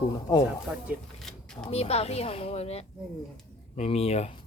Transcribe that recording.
โอ้ มีเปล่าพี่ของหนูแบบเนี้ย ไม่มีเหรอ?